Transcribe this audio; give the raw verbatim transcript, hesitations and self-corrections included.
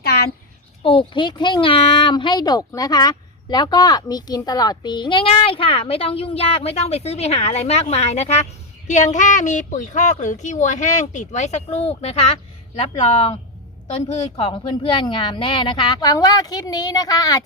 การปลูกพริกให้งามให้ดกนะคะ แล้วก็มีกินตลอดปีง่าย ๆ ค่ะ ไม่ต้องยุ่งยากไม่ต้องไปซื้อไปหาอะไรมากมายนะคะ เพียงแค่มีปุ๋ยคอกหรือขี้วัวแห้งติดไว้สักลูกนะคะ รับรองต้นพืชของเพื่อนๆงามแน่นะคะ หวังว่าคลิปนี้นะคะอาจ